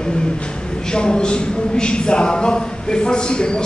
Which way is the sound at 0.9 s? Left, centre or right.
Left.